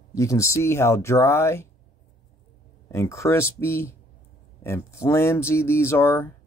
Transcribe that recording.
You can see how dry and crispy and flimsy these are.